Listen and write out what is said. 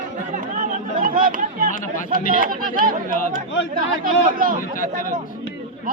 না, 5 মিনিট। 4-4।